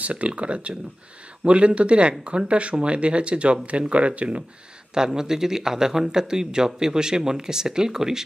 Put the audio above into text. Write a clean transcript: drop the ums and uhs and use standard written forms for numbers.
Settle করার জন্য। বললেন, তোদের 1 ঘন্টা সময় দেওয়া হয়েছে জপ ধ্যান করার জন্য, তার মধ্যে যদি আধা ঘন্টা তুই জপে বসে মনকে সেটেল করিস।